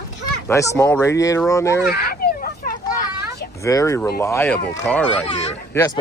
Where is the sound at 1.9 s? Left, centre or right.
Left.